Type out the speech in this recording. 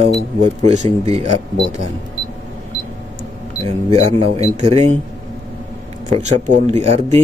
Now by pressing the up button, and we are now entering, for example, the RD.